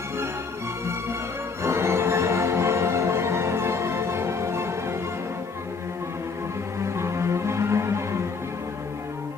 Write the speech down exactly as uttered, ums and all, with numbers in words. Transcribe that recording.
(no speech)